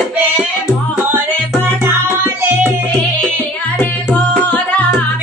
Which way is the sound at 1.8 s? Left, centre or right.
Right.